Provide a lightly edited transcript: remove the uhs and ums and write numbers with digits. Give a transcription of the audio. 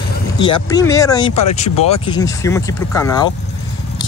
E é a primeira, hein, Paratibola que a gente filma aqui pro canal.